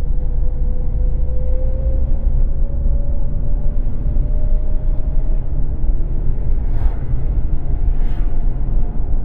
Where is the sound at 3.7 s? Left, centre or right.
Left.